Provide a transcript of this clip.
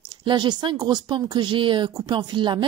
Là, j'ai 5 grosses pommes que j'ai coupées en fines lamelles.